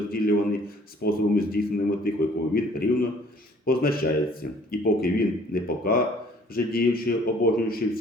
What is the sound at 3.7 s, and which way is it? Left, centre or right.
Speech, left.